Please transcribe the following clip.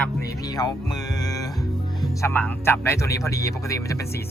ครับนี่พี่เขามือ ฉมังจับได้ตัวนี้พอดี ปกติมันจะเป็นสี